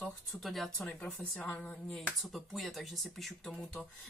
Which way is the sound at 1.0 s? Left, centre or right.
Centre.